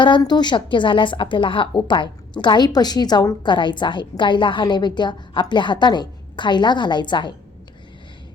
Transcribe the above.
परंतु शक्य झाल्यास आपल्याला हा उपाय गायीपाशी जाऊन करायचा आहे. गायीला हा नैवेद्य आपल्या हाताने खायला घालायचा आहे.